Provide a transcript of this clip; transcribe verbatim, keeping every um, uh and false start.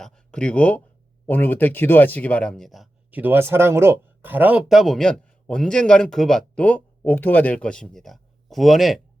그리고 오늘부터 기도하시기 바랍니다. 기도와 사랑으로 갈아엎다 보면 언젠가는 그 밭도 옥토가 될 것입니다. 구원의